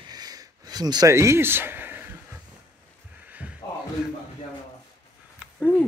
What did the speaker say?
Some settees. Oh, Ooh.